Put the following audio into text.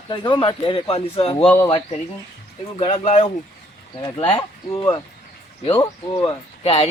કરી ખબર મારે ઘેર વેચવાની છે. ઉવા ઉવા, વાત કરી હતી. એવું ગળાક લાવ્યો હું. ગરાક લાયા? ઓવે. એવું? ઓવે. કે.